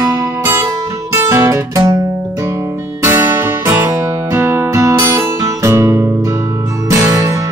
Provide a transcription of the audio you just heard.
(no speech)